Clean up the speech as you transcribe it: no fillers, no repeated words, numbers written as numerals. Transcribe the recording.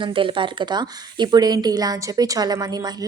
తెలిపారు కదా, ఇప్పుడు ఏంటి ఇలా అని చెప్పి చాలామంది మహిళలు.